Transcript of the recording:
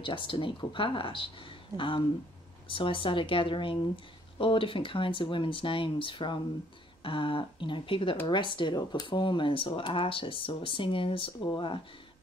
Just an equal part. So I started gathering all different kinds of women's names from, people that were arrested, or performers, or artists, or singers, or